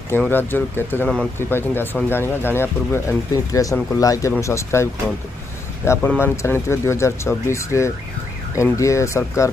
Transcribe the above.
କେଉଁ ରାଜ୍ୟରୁ କେତେ ଜଣ ମନ୍ତ୍ରୀ ପାଇଛନ୍ତି, ଆସନ୍ତୁ ଜାଣିବା। ଜାଣିବା ପୂର୍ବରୁ ଏନ୍ପି କ୍ରିଏସନ୍କୁ ଲାଇକ୍ ଏବଂ ସବସ୍କ୍ରାଇବ୍ କରନ୍ତୁ। ଆପଣମାନେ ଜାଣିଥିବେ, 2024ରେ NDA ସରକାର।